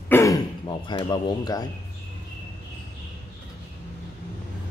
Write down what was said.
1 2 3 4 cái.